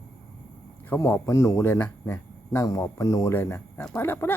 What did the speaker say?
เขาหมอบเหมือนหนูเลยนะเนี่ยนั่งหมอบเหมือนหนูเลยนะไปแล้วไปแล้ว